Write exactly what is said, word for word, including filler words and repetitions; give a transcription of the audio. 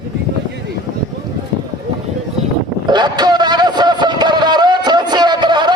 Luck Nageswara Shankar గారు, జేసీ అగ్రహారం.